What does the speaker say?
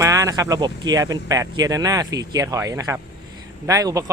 ม้านะครับ ระบบเกียร์เป็น 8 เกียร์เดินหน้า 4 เกียร์ถอยนะครับ ได้อุปก